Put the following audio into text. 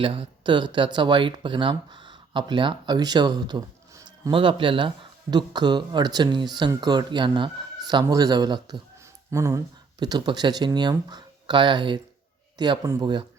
तर त्याचा वाईट परिणाम आपल्या आयुष्यावर होतो. मग आपल्याला दुःख, अडचणी, संकट यांना सामोरे जावे लागतं. म्हणून पितृपक्षाचे नियम काय आहेत ते आपण बघूया.